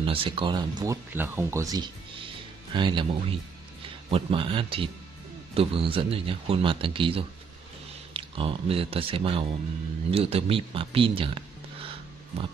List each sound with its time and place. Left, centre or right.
0.0 s speech: centre